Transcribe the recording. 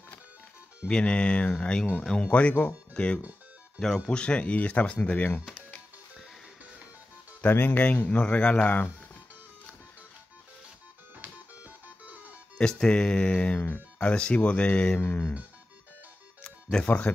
Viene ahí un código que ya lo puse y está bastante bien. También Game nos regala este adhesivo de Forge.